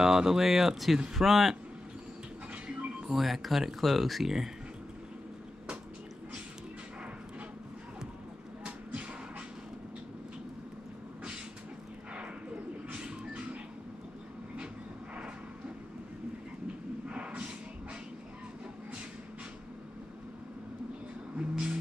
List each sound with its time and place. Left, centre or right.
0.0 s speech: centre
2.5 s music: right
3.1 s speech: centre
12.9 s music: right
17.1 s a sound: right
21.4 s music: right